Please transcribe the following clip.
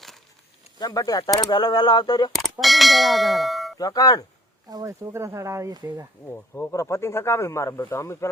કેમ બટી, અત્યારે વહેલો વહેલો આવતો રહ્યો? પતંગ ચડાવતા હતા. ચોકણ? આ ભાઈ છોકરા સડાવીએ ભેગા. ઓ, છોકરો પતંગ થકાવી મારો બેટો. અમે પેલા.